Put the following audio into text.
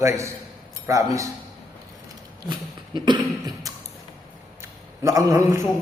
Guys. Promise. Naanghang.